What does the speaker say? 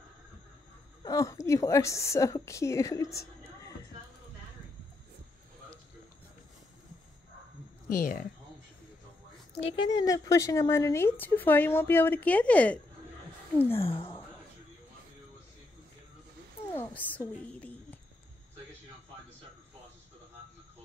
Oh, you are so cute. Here. You're going to end up pushing them underneath too far. You won't be able to get it. No. Oh, sweetie. So I guess you don't find the separate faucets for the hot and the cold.